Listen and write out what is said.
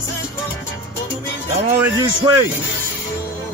Come over this way.